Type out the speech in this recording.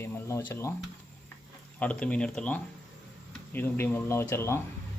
மெல்லாம் வச்சிடலாம். அடுத்த மீன் எடுத்துடலாம். இதுவும் இப்படி மெல்லாம் வச்சிடலாம்.